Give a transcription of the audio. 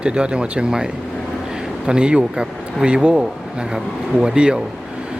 เจ็ดยอดจังหวัดเชียงใหม่ ตอนนี้อยู่กับ Revo นะครับ หัวเดียว